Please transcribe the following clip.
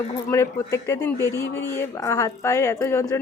মানে প্রত্যেকটা দিন বেরিয়ে বেরিয়ে হাত পায়ের এত যন্ত্রণা।